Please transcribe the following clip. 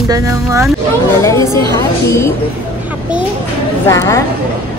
Ganda naman. Let you say happy. Happy. Va.